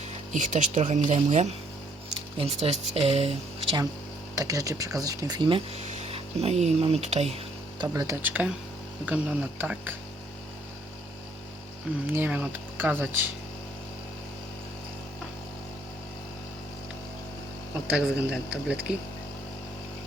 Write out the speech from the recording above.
Ich też trochę mi zajmuje. Więc to jest, chciałem takie rzeczy przekazać w tym filmie. No i mamy tutaj tableteczkę. Wygląda ona tak. Nie wiem, jak wam to pokazać. O, tak wyglądają tabletki.